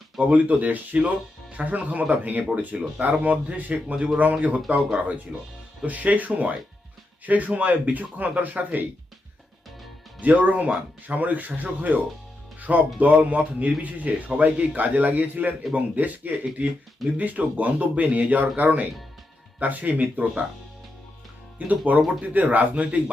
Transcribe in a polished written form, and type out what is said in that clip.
কবলিত দেশ ছিল, শাসন ক্ষমতা ভেঙে পড়েছিল, তার মধ্যে শেখ মুজিবুর রহমানকে হত্যাও করা হয়েছিল। তো সেই সময় বিচক্ষণতার সাথেই জিয়াউর রহমান সামরিক শাসক হয়েও সব দল মত নির্বিশেষে সবাইকেই কাজে লাগিয়েছিলেন এবং দেশকে একটি নির্দিষ্ট গন্তব্যে নিয়ে যাওয়ার কারণেই তার সেই মিত্রতা। কিন্তু পরবর্তীতে রাজনৈতিক